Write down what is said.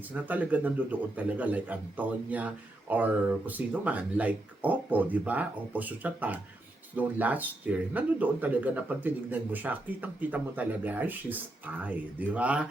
Na talaga nandoon talaga, like Antonia or kung sino man, like Oppo, di ba? Oppo Suchata. Noong last year, nandoon talaga na pag tinignan mo siya, kitang-kita mo talaga, she's Thai, di ba?